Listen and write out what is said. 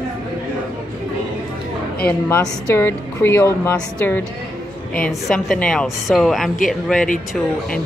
And mustard, Creole mustard, and something else. So I'm getting ready to